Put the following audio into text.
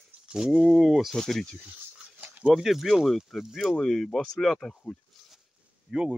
О, смотрите. Ну а где белые-то? Белые, маслята хоть. Ёлы.